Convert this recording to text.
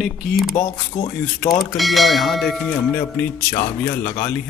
की बॉक्स को इंस्टॉल कर लिया। यहाँ देखेंगे हमने अपनी चाबियाँ लगा ली।